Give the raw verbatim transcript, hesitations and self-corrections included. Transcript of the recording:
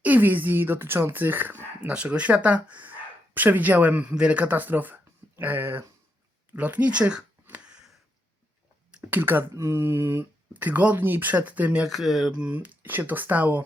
I wizji dotyczących naszego świata. Przewidziałem wiele katastrof e, lotniczych. Kilka mm, tygodni przed tym, jak e, się to stało.